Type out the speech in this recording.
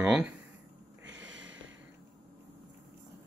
On.